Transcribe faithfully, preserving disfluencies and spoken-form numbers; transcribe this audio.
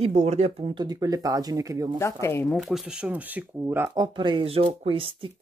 I bordi appunto di quelle pagine che vi ho mostrato. Da Temu, questo sono sicura, ho preso questi.